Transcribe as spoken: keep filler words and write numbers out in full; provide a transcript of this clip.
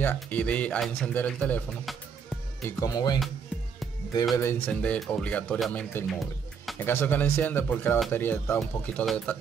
Y di a encender el teléfono y, como ven, debe de encender obligatoriamente el móvil. En caso que no enciende, porque la batería está un poquito de,